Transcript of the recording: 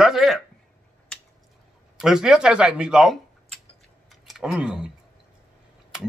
That's it. It still tastes like meatloaf.